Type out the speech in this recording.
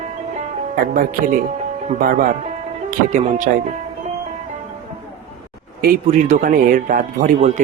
একবার খেলে বারবার খেতে মন চাইবে। এই পুরীর দোকানে রাতভরই বলতে।